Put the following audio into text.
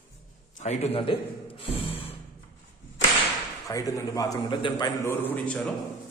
Height ఉందండి, height ఉందండి bathroom కూడా. దానిపైన డోర్ కూడా ఇచ్చారు.